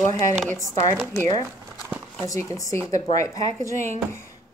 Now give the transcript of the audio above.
Go ahead and get started here. As you can see, the bright packaging.